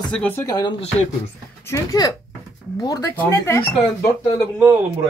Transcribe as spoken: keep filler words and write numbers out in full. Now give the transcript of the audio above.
Size gösterirken aynı anda şey yapıyoruz. Çünkü buradakine de Tamam, üç tane dört tane de bundan alalım buraya.